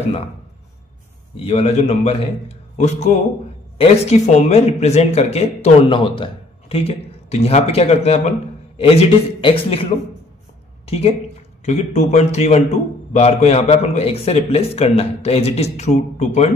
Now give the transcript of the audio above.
अपना ये वाला जो नंबर है उसको x की फॉर्म में रिप्रेजेंट करके तोड़ना होता है, ठीक है। तो यहाँ पे क्या करते हैं अपन, as it is x लिख लो, ठीक है, क्योंकि 2.312 बार को यहाँ पे अपन को x से रिप्लेस करना है, तो as it is through 2.